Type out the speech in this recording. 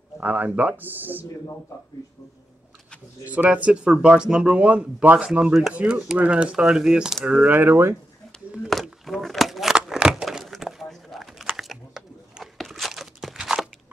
Anaheim Ducks. So that's it for box number one. Box number two, we're going to start this right away.